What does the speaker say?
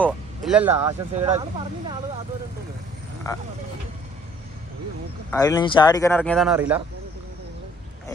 ഇല്ലല്ല, ആശം സൈഡാക്കി. അതിൽ നീ ചായ അടിക്കാൻ ഇറങ്ങിയതാണ്, അറിയില്ല.